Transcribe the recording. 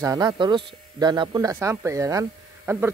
Sana terus dana pun tidak sampai ya kan. Kan.